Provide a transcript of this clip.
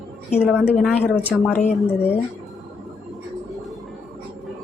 இதில் வந்து விநாயகர் வச்ச மாதிரியே இருந்தது.